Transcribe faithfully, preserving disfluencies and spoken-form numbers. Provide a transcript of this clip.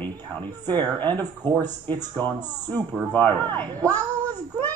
County Fair, and of course, it's gone super viral. While it was great.